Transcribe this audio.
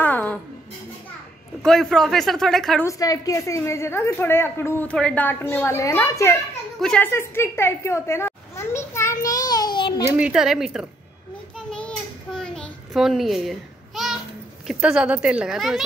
हाँ, कोई प्रोफेसर थोड़े खड़ूस टाइप की ऐसे इमेज है ना, कि थोड़े अकड़ू, थोड़े डांटने वाले हैं ना, कुछ ऐसे स्ट्रिक्ट टाइप के होते हैं ना। मम्मी काम नहीं है ये मीटर है, मीटर। मीटर नहीं है, फोन है। फोन नहीं है ये। कितना ज्यादा तेल लगा है।